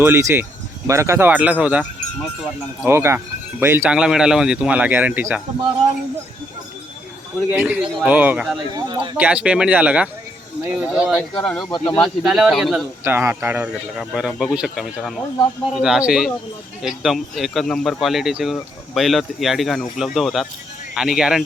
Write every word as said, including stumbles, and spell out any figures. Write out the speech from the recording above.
डोलीचे. बरं, कसा वाटला सौदा? मस्त वाटला ना. हो का? बैल चांगला मिळाला म्हणजे तुम्हाला गॅरंटीचा? फुल गॅरंटी. हो का? कॅश पेमेंट झालं का? नाही, ताल्यावर घेतला तो. ता- हां, ताड्यावर घेतलं का? बरं, बघू शकता मित्रांनो, इथं असे एकदम एकच नंबर क्वालिटीचे बैल या ठिकाणी उपलब्ध होतात आणि गॅरंटी.